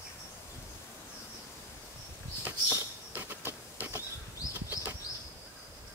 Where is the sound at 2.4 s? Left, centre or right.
Right.